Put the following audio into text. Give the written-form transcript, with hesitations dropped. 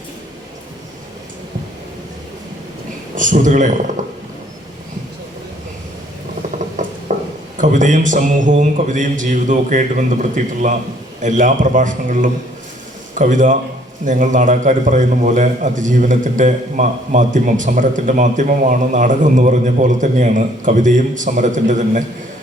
സുഹൃത്തുക്കളെ, കവിതയും സമൂഹവും കവിതയും ജീവിതവും ഒക്കെ ആയിട്ട് ബന്ധപ്പെടുത്തിയിട്ടുള്ള എല്ലാ പ്രഭാഷണങ്ങളിലും കവിത ഞങ്ങൾ നാടകക്കാർ പറയുന്ന പോലെ അതിജീവനത്തിന്റെ മാധ്യമം, സമരത്തിന്റെ മാധ്യമമാണ് നാടകം എന്ന് പറഞ്ഞ പോലെ തന്നെയാണ് കവിതയും സമരത്തിന്റെ തന്നെ.